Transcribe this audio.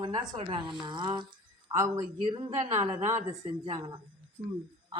என்ன சொல்கிறாங்கன்னா, அவங்க இருந்தனால தான் அதை செஞ்சாங்களாம்.